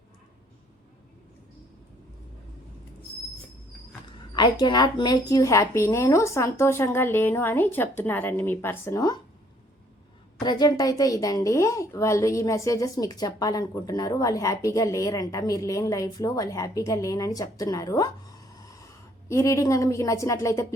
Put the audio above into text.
I cannot make you happy. నేను సంతోషంగా లేను అని చెప్తున్నారండి మీ పర్సను. ప్రజెంట్ అయితే ఇదండి. వాళ్ళు ఈ మెసేజెస్ మీకు చెప్పాలనుకుంటున్నారు. వాళ్ళు హ్యాపీగా లేరంట. మీరు లేని లైఫ్లో వాళ్ళు హ్యాపీగా లేనని చెప్తున్నారు. ఈ రీడింగ్ కనుక మీకు నచ్చినట్లయితే.